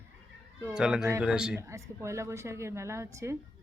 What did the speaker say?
তো চলেন যাই ঘুরে আসি। আজকে পয়লা বৈশাখের মেলা হচ্ছে।